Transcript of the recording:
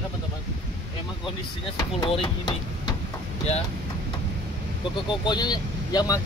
Teman-teman, emang kondisinya full ori gini ya. Koko-kokonya yang.